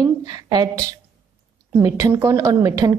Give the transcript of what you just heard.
At Mithankot और मिठन।